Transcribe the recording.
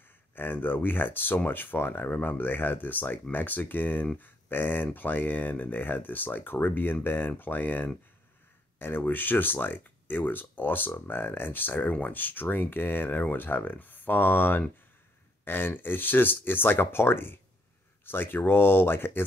And we had so much fun. I remember they had this like Mexican band playing, and they had this like Caribbean band playing. And it was just like, it was awesome, man. And just everyone's drinking and everyone's having fun. And it's just, it's like a party. It's like you're all like, it's